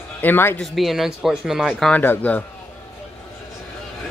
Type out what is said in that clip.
It might just be an unsportsmanlike conduct, though.